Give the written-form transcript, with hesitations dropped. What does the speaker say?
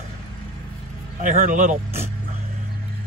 I heard a little.